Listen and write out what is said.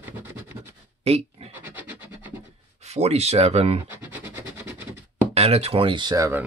8, 47, and a 27.